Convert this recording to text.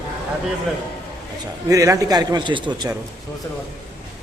హ్యాపీగా. అచ్చా, మీరు ఎలాంటి కార్యక్రమాలు చేస్తూ వచ్చారు? Social work.